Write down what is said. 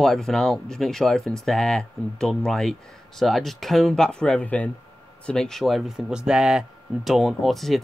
Everything out, just make sure everything's there and done right. So I just combed back through everything to make sure everything was there and done, or to see if